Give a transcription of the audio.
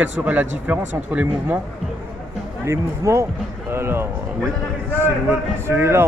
Quelle serait la différence entre les mouvements? Les mouvements, alors, Oui. Celui-là,